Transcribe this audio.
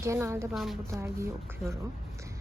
Genelde ben bu dergiyi okuyorum.